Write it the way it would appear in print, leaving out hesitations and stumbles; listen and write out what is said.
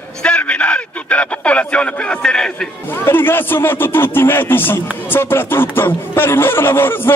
Sterminare tutta la popolazione palestinese. Ringrazio molto tutti i medici, soprattutto per il loro lavoro svolto.